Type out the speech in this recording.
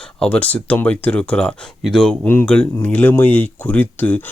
அவர் சித்தம் வைத்திருக்கிறார். இதோ உங்கள் நிலைமையை குறித்து